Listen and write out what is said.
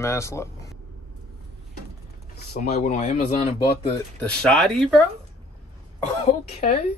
Mad slow. Somebody went on Amazon and bought the Shoddy, bro? Okay.